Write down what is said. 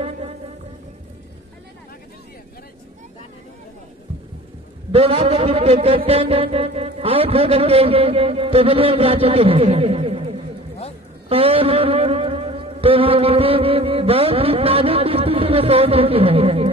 डोभा की टीम के captain out होकर के पवेलियन जा चुके हैं और डोभा की टीम बहुत ही नाजुक स्थिति में पहुंच चुकी है।